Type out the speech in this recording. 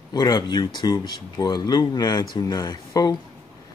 What up, YouTube? It's your boy Lou9294.